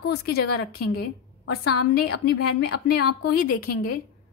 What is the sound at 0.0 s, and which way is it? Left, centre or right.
Speech, left.